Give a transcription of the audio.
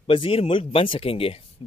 पज़ीर मुल्क बन सकेंगे।